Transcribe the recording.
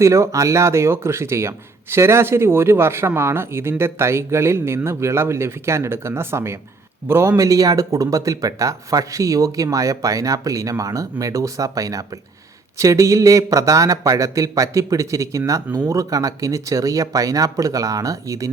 ത്തിലോ അല്ലാതെയോ കൃഷി ചെയ്യാം. ശരാശരി ഒരു വർഷമാണ് ഇതിന്റെ തൈകളിൽ നിന്ന് വിളവ് ലഭിക്കാനെടുക്കുന്ന സമയം. ബ്രോമെലിയാഡ് കുടുംബത്തിൽപ്പെട്ട ഭക്ഷ്യയോഗ്യമായ പൈനാപ്പിൾ ഇനമാണ് മെഡൂസ പൈനാപ്പിൾ. ചെടിയിലെ പ്രധാന പഴത്തിൽ പറ്റിപ്പിടിച്ചിരിക്കുന്ന നൂറുകണക്കിന് ചെറിയ പൈനാപ്പിളുകളാണ് ഇതിന്.